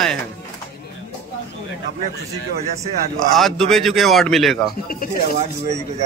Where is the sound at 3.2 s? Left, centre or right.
Centre.